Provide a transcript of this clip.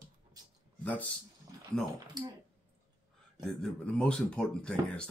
That's no. Right. The most important thing is